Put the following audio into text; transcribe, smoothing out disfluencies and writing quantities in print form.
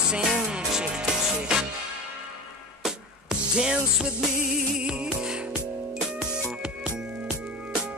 Cheek to cheek. Dance with me.